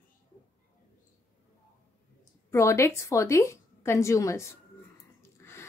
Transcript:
products for the consumers.